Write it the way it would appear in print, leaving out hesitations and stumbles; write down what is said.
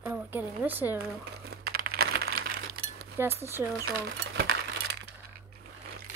And we're getting this cereal. Yes, the cereal's wrong.